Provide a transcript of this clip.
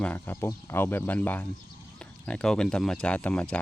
มากครับผมเอาแบบบานๆ ให้เขาเป็นธรรมชาติธรรมชาติ